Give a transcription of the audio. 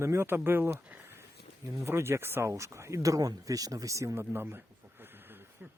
Міномета било. І вроді як саушка. І дрон вічно висів над нами.